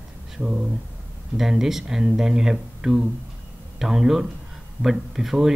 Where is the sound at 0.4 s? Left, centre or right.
Centre.